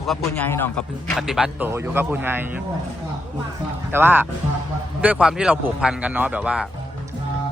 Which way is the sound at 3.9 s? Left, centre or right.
Centre.